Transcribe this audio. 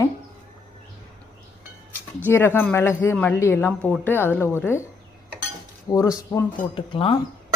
ஜீரகம், மிளகு, மல்லி எல்லாம் போட்டு அதில் ஒரு ஸ்பூன் போட்டுக்கலாம்.